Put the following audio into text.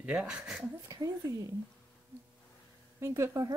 Yeah. That's crazy. I mean, good for her.